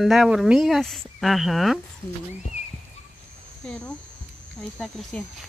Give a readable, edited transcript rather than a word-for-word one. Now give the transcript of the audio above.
Da hormigas. Ajá. Sí. Pero ahí está creciendo.